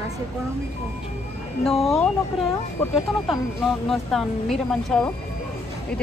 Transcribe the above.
Más económico. No, no creo, porque esto no es tan, mire, manchado.